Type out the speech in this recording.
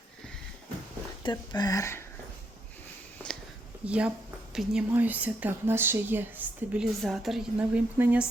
Тепер я піднімаюся так. У нас ще є стабілізатор на вимкнення.